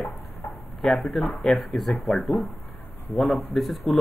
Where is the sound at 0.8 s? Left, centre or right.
Centre.